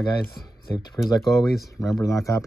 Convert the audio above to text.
Guys, safety first like always. Remember to not copy.